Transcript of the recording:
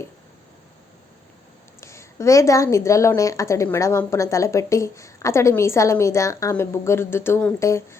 వేద నిద్రలోనే అతడి మెడవంపున తలపెట్టి అతడి మీసాల మీద ఆమె బుగ్గ రుద్దుతూ ఉంటే.